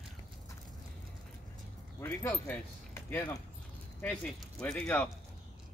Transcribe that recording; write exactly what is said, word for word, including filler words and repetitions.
Where'd he go, Case? Get him. Casey, where'd he go?